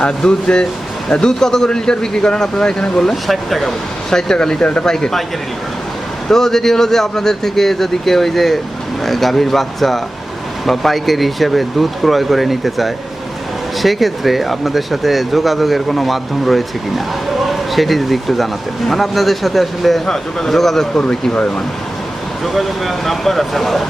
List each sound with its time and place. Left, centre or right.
0.0 s a man's voice: left
4.6 s speech: left
4.9 s a man's voice: centre
6.2 s a man's voice: centre
20.9 s speech: left
22.5 s speech: centre